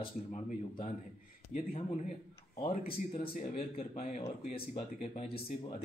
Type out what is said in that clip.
राष्ट्र निर्माण में योगदान है। यदि हम उन्हें और किसी तरह से अवेयर कर पाएँ और कोई ऐसी बातें कह पाएँ जिससे वो।